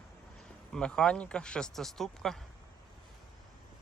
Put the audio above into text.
Механіка, шестиступка.